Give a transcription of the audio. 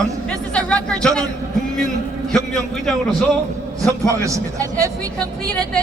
This is a record 저는 국민혁명의장으로서 선포하겠습니다. And if we completed this,